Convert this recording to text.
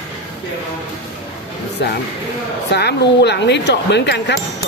สามรูหลังนี้เจาะเหมือนกันครับ